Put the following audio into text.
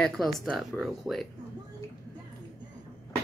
Close up real quick.